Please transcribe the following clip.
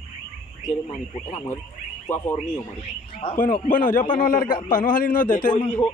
Quiere manipular. La mujer fue a favor mío, marica. Bueno, ya para no salirnos de tema.